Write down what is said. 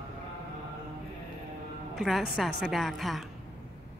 พระศาสดาค่ะ